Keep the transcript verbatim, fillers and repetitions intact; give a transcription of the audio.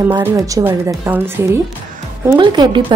மாதிரி வச்சு வழி தட்டினாலும் சரி, உங்களுக்கு எப்படி.